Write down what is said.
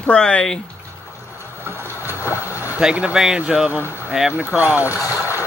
Prey. Taking advantage of them, having to cross.